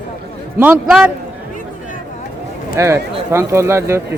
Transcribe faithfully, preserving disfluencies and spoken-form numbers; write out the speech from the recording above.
Montlar? Evet, pantollar dört yüz.